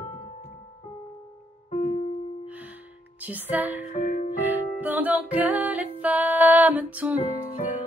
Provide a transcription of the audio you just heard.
Tu sais, pendant que les femmes tombent.